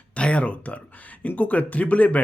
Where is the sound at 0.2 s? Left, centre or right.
Left.